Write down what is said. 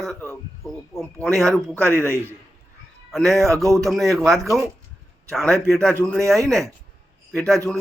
પાણી હારું પુકારી રહી છે. અને અગાઉ તમને એક વાત કહું, જાણે પેટા ચૂંટણી આવી ને પેટા ચૂંટણી.